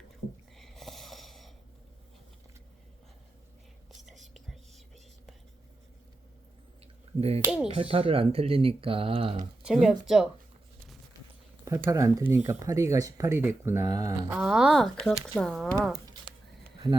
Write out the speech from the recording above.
14, 14, 21, 28. 근데 Finish. 88을 안 틀리니까 재미없죠? 88을 안 틀리니까 82가 18이 됐구나. 아, 그렇구나. 하나.